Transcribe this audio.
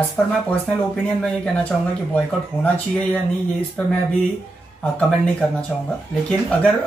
As per my personal opinion मैं ये कहना चाहूँगा कि बॉयकॉट होना चाहिए या नहीं, ये इस पर मैं अभी कमेंट नहीं करना चाहूँगा। लेकिन अगर